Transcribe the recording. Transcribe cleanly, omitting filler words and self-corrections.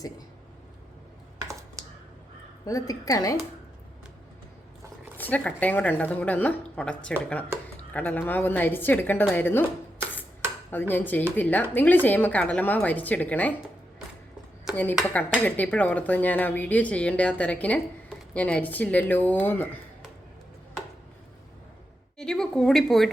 നല്ല തിക്കാണേ. ഇച്ചിരി കട്ടയും കൂടെ ഉണ്ട്, അതും കൂടെ ഒന്ന് ഉടച്ചെടുക്കണം. കടലമാവ് ഒന്ന് അരിച്ചെടുക്കേണ്ടതായിരുന്നു, അത് ഞാൻ ചെയ്തില്ല. നിങ്ങൾ ചെയ്യുമ്പോൾ കടലമാവ് അരിച്ചെടുക്കണേ. ഞാനിപ്പോൾ കട്ട കെട്ടിയപ്പോഴോർത്തത് ഞാൻ ആ വീഡിയോ ചെയ്യേണ്ട ആ തിരക്കിന് ഞാൻ അരിച്ചില്ലല്ലോ എന്ന്. എരിവ് കൂടിപ്പോയിട്ട്.